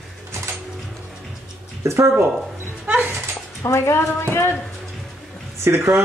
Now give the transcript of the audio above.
It's purple. Oh my god, oh my god. See the chrome?